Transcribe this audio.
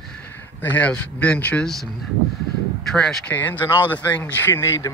They have benches and trash cans and all the things you need to